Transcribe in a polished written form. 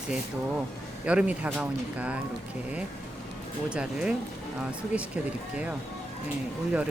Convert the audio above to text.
이제 또 여름이 다가오니까 이렇게 모자를 소개시켜 드릴게요. 네, 올여름.